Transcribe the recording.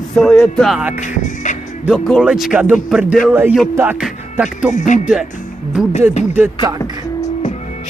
To je tak. Do kolečka, do prdele, jo tak, tak to bude, bude, bude tak.